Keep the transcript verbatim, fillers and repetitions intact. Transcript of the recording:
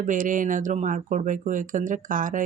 ಬೇರೆ ಏನಾದರೂ ಮಾಡಿಕೊಡ್ಬೇಕು, ಯಾಕಂದರೆ ಖಾರ.